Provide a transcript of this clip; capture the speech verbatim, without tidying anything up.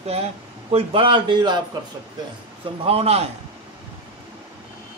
हैं, कोई बड़ा डील आप कर सकते हैं, संभावनाएं।